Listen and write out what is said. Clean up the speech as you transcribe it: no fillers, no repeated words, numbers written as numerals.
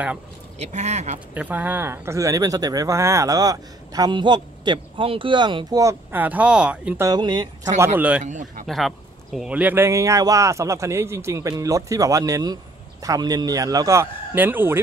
ครับ F5 ครับ F55 ก็คืออันนี้เป็นสเต็ป F55 แล้วก็ทำพวกเก็บห้องเครื่องพวกท่ออินเตอร์พวกนี้ช่างวัดหมดเลย ทั้งหมดครับ นะครับโหเรียกได้ง่าย ๆ ว่าสำหรับคันนี้จริง ๆ เป็นรถที่แบบว่าเน้นทำเนียนๆ แล้วก็เน้นอู่ที่